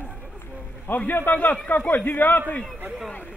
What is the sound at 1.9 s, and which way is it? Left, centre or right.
Speech, left.